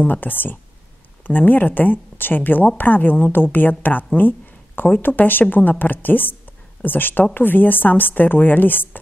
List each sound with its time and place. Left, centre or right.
0.0 s speech: left